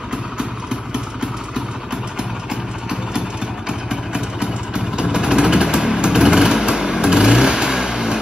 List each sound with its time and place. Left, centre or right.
0.4 s vehicle: right
3.6 s vehicle: right